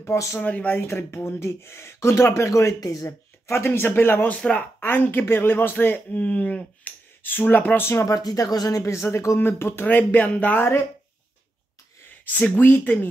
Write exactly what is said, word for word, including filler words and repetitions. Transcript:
Possano arrivare i tre punti contro la Pergolettese. Fatemi sapere la vostra, anche per le vostre mh, sulla prossima partita, cosa ne pensate, come potrebbe andare. Seguitemi.